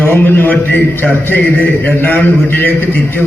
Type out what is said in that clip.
നോമ്പ് നോറ്റ് ചർച്ച ചെയ്ത് രണ്ടാമത് വീട്ടിലേക്ക് തിരിച്ചു.